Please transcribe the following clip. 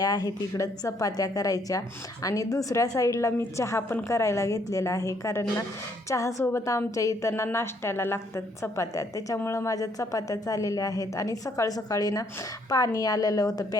आहे तिकडं चपात्या करायच्या आणि दुसऱ्या साईडला मी चहा पण करायला घेतलेला आहे, कारण ना चहासोबत आमच्या इथं ना नाश्त्याला लागतात चपात्या, त्याच्यामुळं माझ्या चपात्या चाललेल्या आहेत. आणि सकाळ सकाळी ना पाणी आलेलं होतं.